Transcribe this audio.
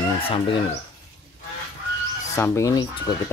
Samping ini juga kita.